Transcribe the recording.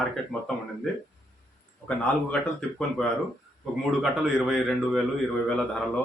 Market మొత్తం ఉండింది. ఒక 4 కట్టలు తిప్పుకొని పోయారు. ఒక 3 కట్టలు 22,000, 20,000 ధరలో.